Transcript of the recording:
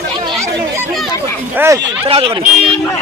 এই, चला दो गाड़ी।